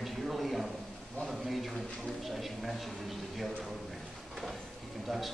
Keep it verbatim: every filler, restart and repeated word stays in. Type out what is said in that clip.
Yearly. Um, one of major importance, as you mentioned, is the D A R E program. He conducts